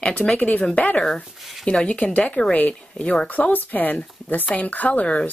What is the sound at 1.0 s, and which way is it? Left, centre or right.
Speech, centre.